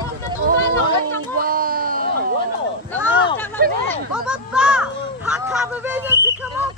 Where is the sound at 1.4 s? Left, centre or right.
Right.